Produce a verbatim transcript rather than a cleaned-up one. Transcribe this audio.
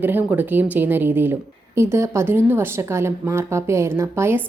അനുഗ്രഹം കൊടുക്കുകയും ചെയ്യുന്ന രീതിയിലും. ഇത് പതിനൊന്ന് വർഷക്കാലം മാർപ്പാപ്പയായിരുന്ന പയസ്.